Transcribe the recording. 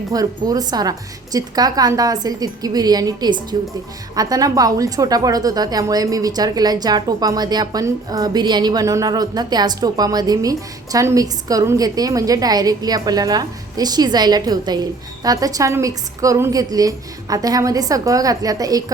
भरपूर सारा जितका कांदा असेल तितकी बिर्याणी टेस्टी होते. आता ना बाऊल छोटा पडत होता, त्यामुळे मी विचार केला ज्या टोपामध्ये आपण बिर्याणी बनवणार आहोत ना त्याच टोपामध्ये मी छान मिक्स करून घेते, म्हणजे डायरेक्टली आपल्याला ते शिजायला ठेवता येईल. तर आता छान मिक्स करून घेतले. आता ह्यामध्ये सगळं घातले. आता एक.